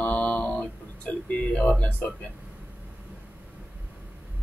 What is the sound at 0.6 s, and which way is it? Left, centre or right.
Music, centre.